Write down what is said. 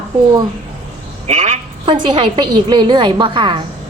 ปู่ หืม เพิ่นสิให้ไปอีกเรื่อยๆ บ่ค่ะ